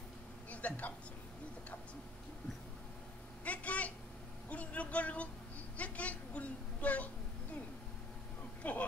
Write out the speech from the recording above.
He's the captain. He's the captain. Iki Gundogan. Iki Gundogan.